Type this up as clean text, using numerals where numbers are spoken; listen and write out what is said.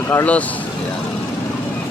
Carlos. Ayan.